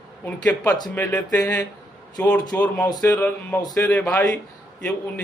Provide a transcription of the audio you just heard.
उनके पक्ष में लेते हैं। चोर चोर मौसेरे भाई, ये।